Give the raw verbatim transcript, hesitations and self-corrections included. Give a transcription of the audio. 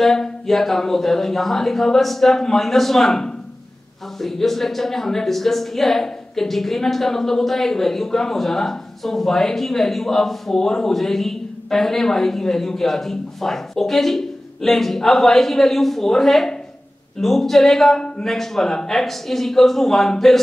है या कम होता है। तो यहां लिखा हुआ है step minus one. अब प्रीवियस लेक्चर में हमने डिस्कस किया है कि डिक्रीमेंट का मतलब होता है एक वैल्यू कम हो जाना। सो y की वैल्यू अब फोर हो जाएगी, पहले y की वैल्यू क्या थी? फाइव। ओके जी, लें जी, अब y की वैल्यू फोर है, लूप चलेगा, नेक्स्ट वाला x is equal to one, फिर।